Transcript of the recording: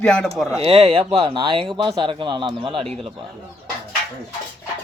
என்கிட்ட போடுறான். ஏ ஏப்பா, நான் எங்கப்பா சரக்கு, நான் அந்த மாதிரிலாம் அடிக்கிறதில்லப்பா.